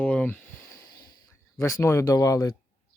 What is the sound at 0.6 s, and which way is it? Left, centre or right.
Snort, left.